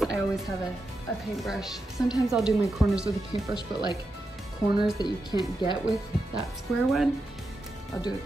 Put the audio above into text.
I always have a paintbrush. Sometimes I'll do my corners with a paintbrush, but like corners that you can't get with that square one, I'll do it.